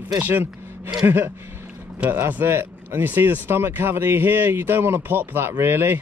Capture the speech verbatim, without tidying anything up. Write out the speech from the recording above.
Fishing. But that's it. And you see the stomach cavity here, you don't want to pop that really.